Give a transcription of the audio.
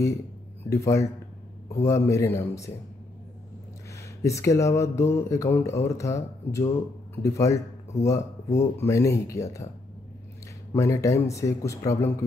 Default हुआ मेरे नाम से। इसके अलावा दो अकाउंट और था जो डिफ़ॉल्ट हुआ, वो मैंने ही किया था। मैंने टाइम से कुछ प्रॉब्लम की।